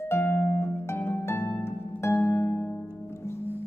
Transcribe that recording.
(no speech)